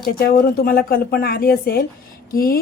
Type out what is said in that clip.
त्याच्यावरून तुम्हाला कल्पना आली असेल की.